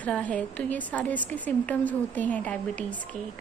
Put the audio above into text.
रहा है। तो ये सारे इसके सिम्टम्स होते हैं डायबिटीज़ के।